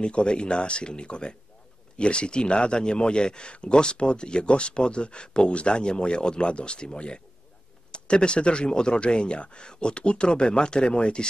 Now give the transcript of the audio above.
I nasilnikove. Jer si ti nadanje moje, Gospod je Gospod, pouzdanje moje od mladosti moje. Tebe se držim od rođenja, od utrobe matere moje ti.